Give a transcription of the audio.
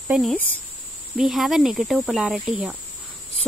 Happen is we have a negative polarity here. So